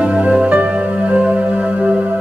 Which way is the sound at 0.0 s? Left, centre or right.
Right.